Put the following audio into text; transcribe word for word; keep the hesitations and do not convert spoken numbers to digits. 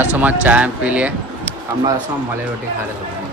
समय चाय पी लिए, हम लोग मलाई रोटी खा रहे।